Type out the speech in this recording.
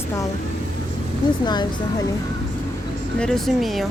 Стала. Не знаю взагалі. Не розумію.